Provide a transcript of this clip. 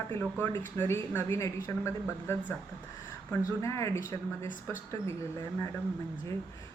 ते लोक डिक्शनरी नवीन एडिशनमध्ये बदलत जातात, पण जुन्या एडिशनमध्ये स्पष्ट दिलेलं आहे, मॅडम म्हणजे.